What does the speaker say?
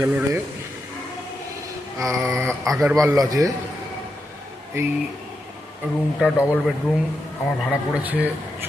ব্যাঙ্গালোরে আগারওয়াল লজে। এই রুমটা ডবল বেডরুম, আমার ভাড়া পড়েছে।